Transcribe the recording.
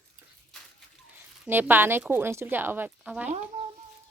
ในป่าในคุในซุปจะเอาไว้เอาไว้